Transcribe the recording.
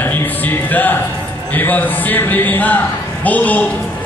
Они всегда и во все времена будут.